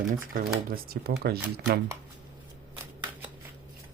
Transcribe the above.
Донецької області. Покажіть нам.